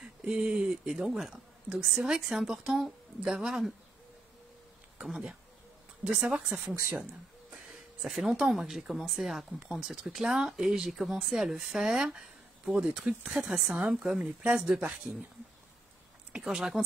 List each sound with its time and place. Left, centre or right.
0.0 s speech: centre
6.0 s speech: centre
16.4 s speech: centre